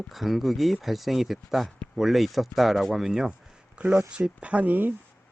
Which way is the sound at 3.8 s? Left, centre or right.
Right.